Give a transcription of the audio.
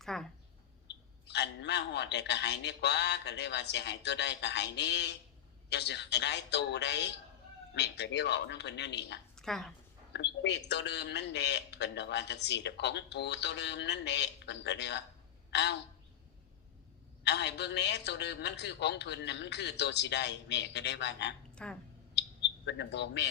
ค่ะ อันมาฮอดแต่ก็ให้แน่กว่า ก็เลยว่าสิให้ตัวใดก็ให้แน่ อย่าสิให้หลายโตใด แม่ก็ได้เว้านำเพิ่นแนวนี้น่ะ ค่ะ มันเลขตัวเดิมนั่นแหละ เพิ่นก็ว่าจังซี่ แต่ของปู่ตัวเดิมนั่นแหละ เพิ่นก็เลยว่า เอ้า เอาให้เบิ่งแหน่ ตัวเดิมมันคือของเพิ่นน่ะ มันคือตัวสิได้ แม่ก็ได้ว่านะ ค่ะ เพิ่นน่ะบอกแม่